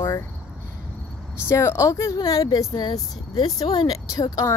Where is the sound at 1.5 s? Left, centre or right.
Left.